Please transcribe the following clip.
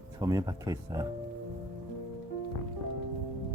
섬에 박혀 있어요.